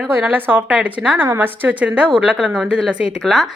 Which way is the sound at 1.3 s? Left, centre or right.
Right.